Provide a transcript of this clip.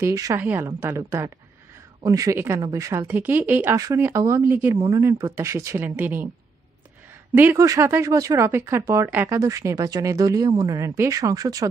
শাহে আলম তালুকদার। 1991 সাল থেকেই এই আসনে আওয়ামী লীগের মনোনয়ন প্রত্যাশী ছিলেন তিনি। দীর্ঘ 27 বছর অপেক্ষার পর একাদশ নির্বাচনে দলীয় মনোনয়ন পেয়ে সংসদ।